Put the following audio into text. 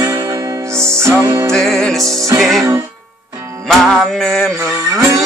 'Cause something escaped my memory.